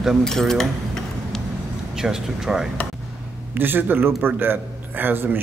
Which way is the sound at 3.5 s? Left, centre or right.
Right.